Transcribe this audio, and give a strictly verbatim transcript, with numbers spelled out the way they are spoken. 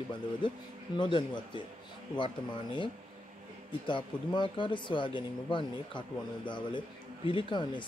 පිළිබඳවද නොදැනුවත්ය. වර්තමානයේ ඉතා පුදුමාකාර සොයා ගැනීම වන්නේ කටු අනෝදාවල පිළිකා.